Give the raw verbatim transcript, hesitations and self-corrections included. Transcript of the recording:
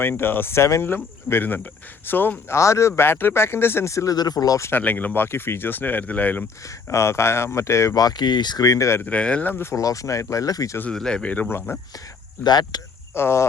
Point സെവനിലും വരുന്നുണ്ട്. So ആ ഒരു ബാറ്ററി പാക്കിന്റെ സെൻസിൽ ഇതൊരു ഫുൾ ഓപ്ഷൻ അല്ലെങ്കിലും ബാക്കി ഫീച്ചേഴ്സിന്റെ കാര്യത്തിലായാലും ആ, കാ- മറ്റേ ബാക്കി സ്ക്രീനിന്റെ കാര്യത്തിലായാലും എല്ലാം ഇത് ഫുൾ ഓപ്ഷൻ ആയിട്ടുള്ള എല്ലാ ഫീച്ചേഴ്സും ഇതിൽ അവൈലബിൾ ആണ്. ദാറ്റ്.